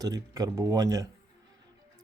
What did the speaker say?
Карбування.